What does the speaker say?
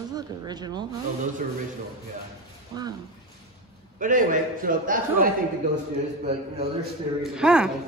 Those look original, huh? Oh, those are original, yeah. Wow. But anyway, so that's what I think the ghost is, but you know, there's theories. Huh.